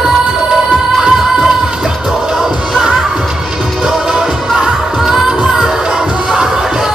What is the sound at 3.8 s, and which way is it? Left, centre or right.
Music, centre.